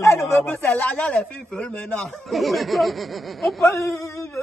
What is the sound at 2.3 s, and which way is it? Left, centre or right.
Speech, centre.